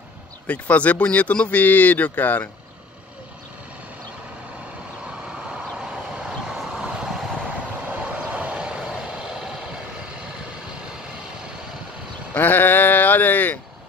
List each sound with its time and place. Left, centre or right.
0.5 s speech: left
6.1 s vehicle: centre
7.9 s vehicle: right
12.4 s speech: left